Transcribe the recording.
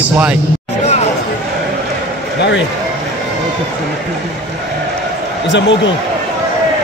Play. Barry is a muggle.